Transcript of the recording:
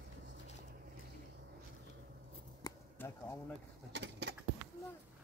نکه، آمو نکه.